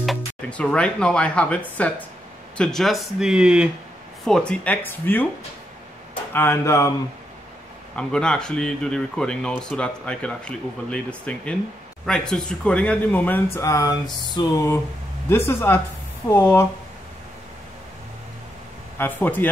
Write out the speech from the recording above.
So right now I have it set to just the 40x view, and I'm gonna actually do the recording now so that I can actually overlay this thing in. Right, so it's recording at the moment, and so this is at 40x.